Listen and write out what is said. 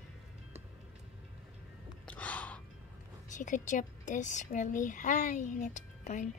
She could jump this really high and it's fun.